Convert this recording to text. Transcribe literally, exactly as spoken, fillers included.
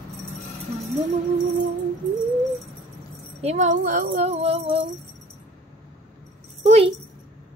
ए माऊ, माऊ, माऊ, माऊ, माऊ. उई.